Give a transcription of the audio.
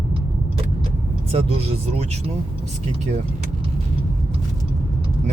Це дуже зручно, оскільки не